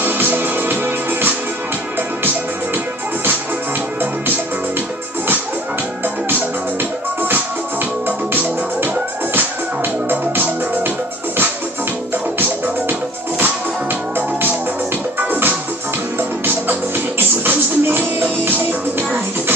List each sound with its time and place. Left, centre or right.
0.0 s music: right
6.8 s music: right
12.4 s music: right